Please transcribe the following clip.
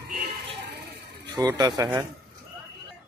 छोटा सा है।